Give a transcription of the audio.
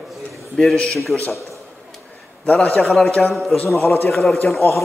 Berish uchun ko'rsatdi. Daraxtga qarar ekan, o'zini holatiga qarar ekan, oxiri.